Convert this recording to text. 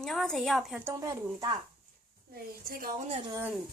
안녕하세요. 별똥별입니다. 네, 제가 오늘은